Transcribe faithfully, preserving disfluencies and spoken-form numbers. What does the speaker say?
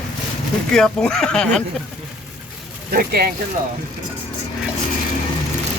เกลือปรุงอาหาร เธอแกล้งฉันเหรอ